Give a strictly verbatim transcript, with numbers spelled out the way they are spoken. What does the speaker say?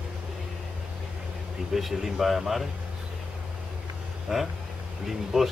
Iubește limba aia mare? A? Limbos.